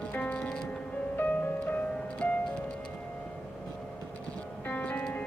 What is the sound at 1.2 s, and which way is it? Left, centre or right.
Music, left.